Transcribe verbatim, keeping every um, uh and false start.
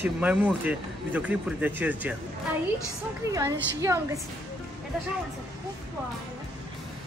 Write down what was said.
Mai multe videoclipuri de acest gen. Aici sunt creioane și eu am găsit. Iată așa un set cu floare.